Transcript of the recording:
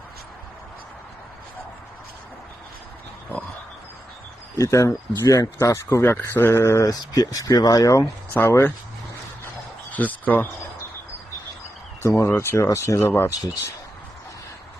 O. I ten dźwięk ptaszków, jak śpiewają cały. Wszystko tu możecie właśnie zobaczyć.